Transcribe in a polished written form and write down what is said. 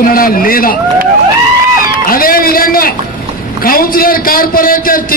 లేదా? అదే విధంగా కౌన్సిలర్, కార్పొరేటర్.